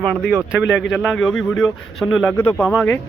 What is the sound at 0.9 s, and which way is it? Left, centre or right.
Speech, centre.